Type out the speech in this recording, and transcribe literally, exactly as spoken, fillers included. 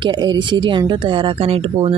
എരിശ്ശേരിയാണ് കേട്ടോ തയ്യാറാക്കാനായിട്ട് പോകുന്നത്.